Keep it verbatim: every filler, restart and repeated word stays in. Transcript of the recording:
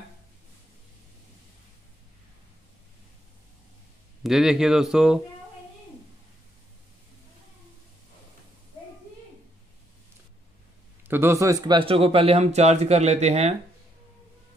ये देखिए दोस्तों। तो दोस्तों इस कैपेसिटर को पहले हम चार्ज कर लेते हैं।